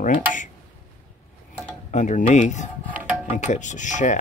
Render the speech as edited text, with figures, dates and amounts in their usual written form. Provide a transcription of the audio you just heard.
Wrench underneath and catch the shaft.